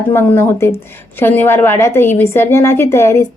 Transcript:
मग्न होते. शनिवार वाड्यातही विसर्जनाची तयारी.